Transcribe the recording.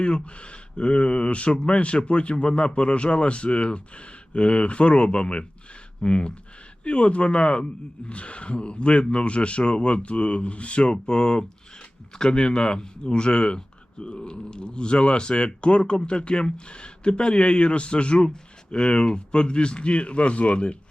Щоб менше потім вона поражалась хворобами. От. І от вона, видно вже, що от все по тканина вже взялася як корком таким. Тепер я її розсажу в подвісні вазони.